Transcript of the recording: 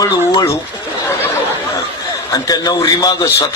वळू वळू. आणि त्या नवरी माग स्वतः.